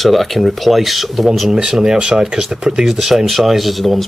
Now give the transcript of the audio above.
So that I can replace the ones I'm missing on the outside, because these are the same size as the ones.